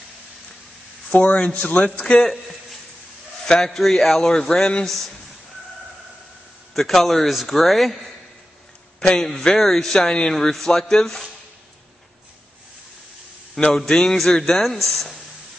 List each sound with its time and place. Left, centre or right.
1.1 s speech: left
3.4 s speech: centre
6.7 s a man's voice: centre
9.0 s speech: centre
13.6 s a man's voice: centre